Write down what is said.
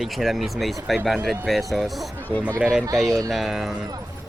Nila mismo is 500 pesos. Kung magre-rent kayo ng